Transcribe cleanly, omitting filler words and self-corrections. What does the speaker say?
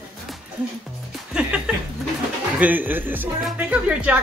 Think of your jacket.